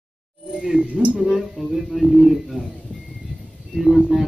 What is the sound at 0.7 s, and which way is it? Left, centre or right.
Speech, right.